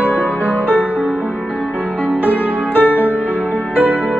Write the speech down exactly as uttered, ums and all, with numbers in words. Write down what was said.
(no speech)